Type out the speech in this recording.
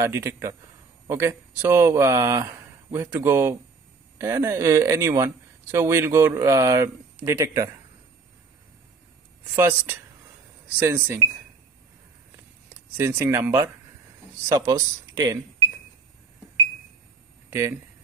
detector. Okay, so we have to go and anyone. So we'll go detector. First, sensing number, suppose 10, 10.